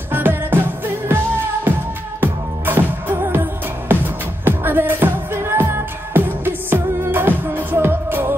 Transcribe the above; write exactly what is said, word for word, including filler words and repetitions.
I better toughen up. Oh no. I better toughen up, get this under control.